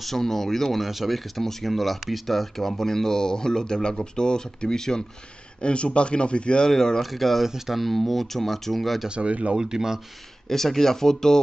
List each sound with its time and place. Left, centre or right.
0.0 s speech: centre
0.7 s speech: centre; by 5.0 s left
5.6 s speech: left
6.7 s speech: centre
7.0 s speech: centre
7.4 s speech: centre
8.1 s speech: centre
9.1 s speech: right
9.6 s speech: centre
10.5 s speech: centre